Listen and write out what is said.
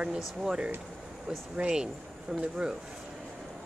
Is watered with rain from the roof.